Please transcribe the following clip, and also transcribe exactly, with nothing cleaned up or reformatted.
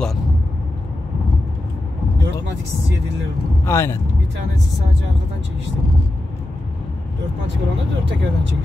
Olan. Dört matik yediler. Aynen. Bir tanesi sadece arkadan çekişti. Dört matik olan da dört tekerden çekişti.